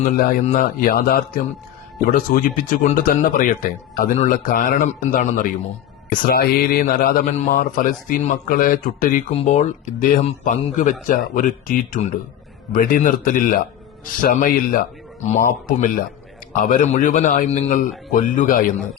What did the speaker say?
എന്ന യാഥാർത്ഥ്യം ഇവിടെ സൂചിപ്പിച്ചുകൊണ്ട് തന്നെ പറയട്ടെ. അതിനുള്ള കാരണം എന്താണെന്നറിയുമോ? ഇസ്രായേലി നരാധമന്മാർ ഫലസ്തീൻ മക്കളെ ചുട്ടരിക്കുമ്പോൾ ഇദ്ദേഹം പങ്കുവെച്ച ഒരു ട്വീറ്റുണ്ട്. വെടിനിർത്തലില്ല, ക്ഷമയില്ല, മാപ്പുമില്ല, അവരെ മുഴുവനായും നിങ്ങൾ കൊല്ലുക എന്ന്.